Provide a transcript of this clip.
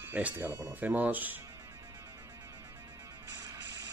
Este ya lo conocemos.